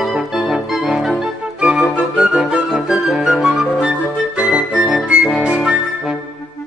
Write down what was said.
(no speech)